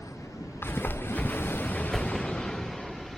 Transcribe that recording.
(no speech)